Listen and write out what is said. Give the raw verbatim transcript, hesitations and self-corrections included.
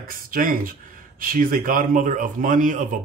Exchange. She's a godmother of money, of